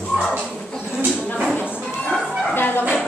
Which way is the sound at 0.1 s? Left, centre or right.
Centre.